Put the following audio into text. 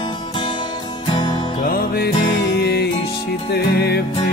কাবেরী এই শীতে।